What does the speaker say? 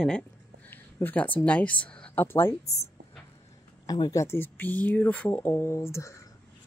In it. We've got some nice uplights, and we've got these beautiful old